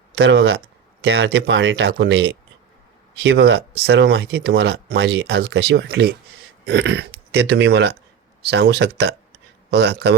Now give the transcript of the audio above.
तर बघा त्यावरती पाणी टाकू नये. ही बघा सर्व माहिती तुम्हाला माझी आज कशी वाटली ते तुम्ही मला सांगू शकता. बघा.